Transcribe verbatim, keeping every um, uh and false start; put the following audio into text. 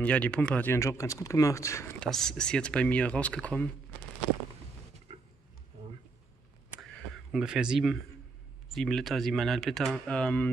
Ja, die Pumpe hat ihren Job ganz gut gemacht. Das ist jetzt bei mir rausgekommen. Ja. Ungefähr sieben, sieben Liter, siebeneinhalb Liter. Ähm,